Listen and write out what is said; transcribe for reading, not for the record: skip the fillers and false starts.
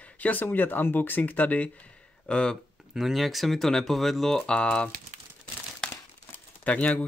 Chtěl jsem udělat unboxing tady, no nějak se mi to nepovedlo a tak nějak.